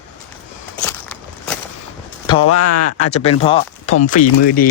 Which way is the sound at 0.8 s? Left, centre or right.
Centre.